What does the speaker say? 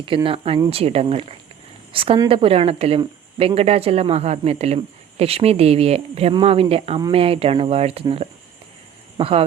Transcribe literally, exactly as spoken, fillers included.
ക്കുന്ന അഞ്ചിടങ്ങൾ. സ്കന്ദപുരാണത്തിലും വെങ്കടാചല മഹാത്മ്യത്തിലും ലക്ഷ്മി ദേവിയെ ബ്രഹ്മാവിന്റെ അമ്മയായിട്ടാണ് വാഴ്ത്തുന്നത്. മഹാ.